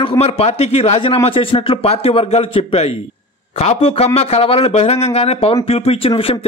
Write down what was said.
కుమార్ పార్టీకి రాజీనామా చేసినట్లు పార్టీ వర్గాలు చెప్పాయి. కాపు కమ్మ కలవాలని బహిరంగంగానే పవన్ పిలుపు ఇచ్చిన విషయం.